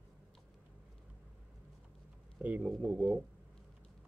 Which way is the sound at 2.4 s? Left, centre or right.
Centre.